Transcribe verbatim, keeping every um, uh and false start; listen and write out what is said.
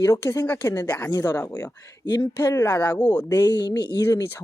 이렇게 생각했는데 아니더라고요. 임펠라라고 name이 이름이.